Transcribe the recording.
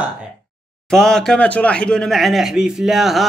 فكما تلاحظون معنا أحبابي في الله.